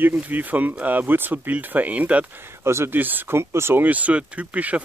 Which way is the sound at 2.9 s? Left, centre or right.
Right.